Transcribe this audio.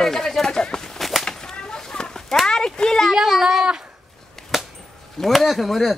আরে কি লাগে? মরে আছে, মরে।